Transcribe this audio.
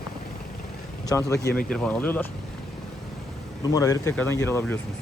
Çantadaki yemekleri falan alıyorlar. Numara verip tekrardan geri alabiliyorsunuz.